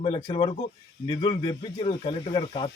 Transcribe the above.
లక్షల వరకు నిధులు తెప్పించి ఈరోజు కలెక్టర్ గారు ఖాతా.